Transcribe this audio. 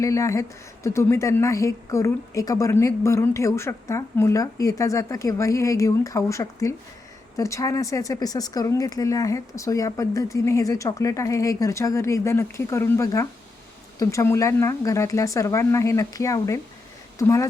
आहेत, तर तुम्ही त्यांना हे करून एका बरणीत भरून ठेवू शकता. मुलं येता जाता केव्हाही हे घेऊन खाऊ शकतील. तर छान असे याचे पीसेस करून घेतलेले आहेत. सो या पद्धतीने हे जे चॉकलेट आहे हे घरच्या घरी एकदा नक्की करून बघा. तुमच्या मुलांना, घरातल्या सर्वांना हे नक्की आवडेल. तुम्हाला.